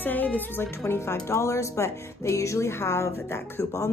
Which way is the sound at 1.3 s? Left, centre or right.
Left.